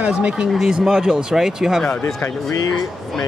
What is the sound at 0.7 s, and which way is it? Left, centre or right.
Speech, centre.